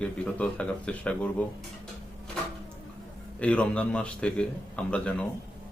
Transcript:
বিরত থাকার চেষ্টা করব। এই রমজান মাস থেকে আমরা যেন